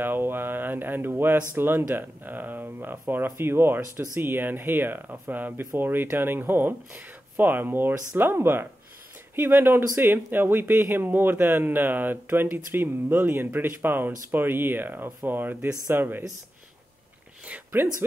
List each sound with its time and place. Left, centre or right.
0.0 s speech: right